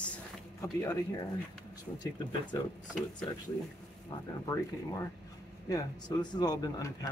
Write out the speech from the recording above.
Puppy out of here. I'm just gonna take the bits out so it's actually not gonna break anymore. Yeah, so this has all been unpacked.